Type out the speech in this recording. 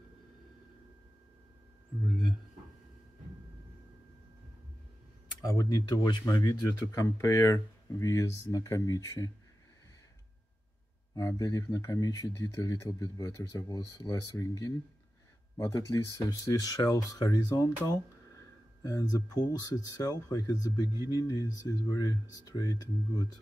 Really. I would need to watch my video to compare with Nakamichi. I believe Nakamichi did a little bit better. There was less ringing, but at least you see shelves horizontal, and the pulse itself, like at the beginning, is very straight and good.